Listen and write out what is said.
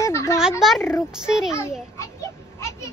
बहुत बार रुक सी रही है।